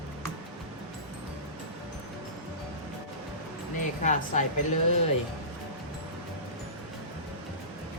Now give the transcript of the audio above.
นี่ค่ะใส่ไปเลย